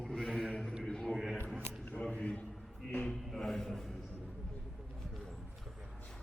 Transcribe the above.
Powtórzenie sobie głowie drogi i dalej.